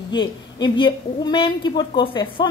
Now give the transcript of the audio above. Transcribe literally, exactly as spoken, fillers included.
ye. Ebyen, ou menm ki potko fè.